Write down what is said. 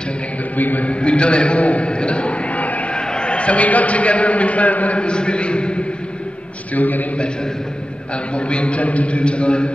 Pretending that we'd done it all, you know. So we got together and we found that it was really still getting better. And what we intend to do tonight.